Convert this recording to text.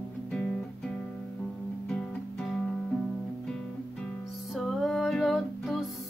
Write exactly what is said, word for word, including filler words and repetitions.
Solo tus